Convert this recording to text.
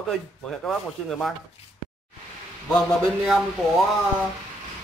Kênh và hẹn các bác vào trưa ngày mai. Vâng, và bên em có.